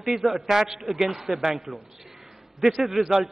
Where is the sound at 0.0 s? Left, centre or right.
Centre.